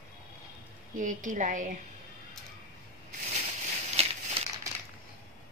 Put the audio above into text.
ये एक ही लाए हैं।